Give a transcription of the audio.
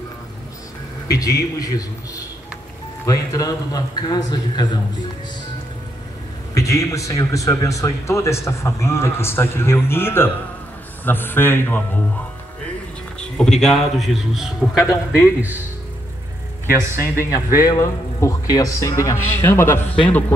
Pedimos, Jesus, vai entrando na casa de cada um deles. Pedimos, Senhor, que o Senhor abençoe toda esta família que está aqui reunida na fé e no amor. Obrigado, Jesus, por cada um deles que acendem a vela, porque acendem a chama da fé no coração.